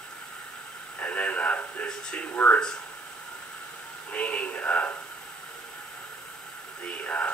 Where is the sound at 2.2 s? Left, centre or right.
Left.